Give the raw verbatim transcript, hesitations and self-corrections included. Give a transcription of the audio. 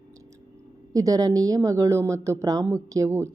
ಇದರ ನಿಯಮಗಳು ಮತ್ತು ಪ್ರಾಮುಖ್ಯವು.